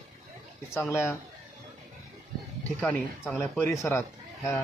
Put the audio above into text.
की चांगल्या ठिकाणी, चांगल्या परिसरात ह्या.